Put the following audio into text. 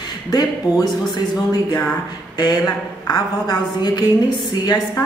Depois vocês vão ligar ela à vogalzinha que inicia as palavras.